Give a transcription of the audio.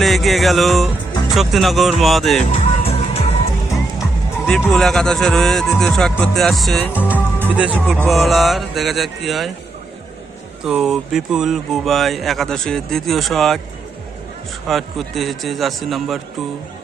এগিয়ে গেল শক্তিনগর মহাদেব। বিপুল একাদশের হয়ে দ্বিতীয় শট করতে আসছে বিদেশি ফুটবলার, দেখা যাক কি হয়। তো বিপুল বুবাই একাদশের দ্বিতীয় শট করতে এসেছে জার্সি নাম্বার 2।